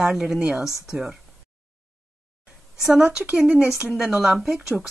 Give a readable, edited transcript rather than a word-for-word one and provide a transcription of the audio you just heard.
Değerlerini yansıtıyor. Sanatçı kendi neslinden olan pek çok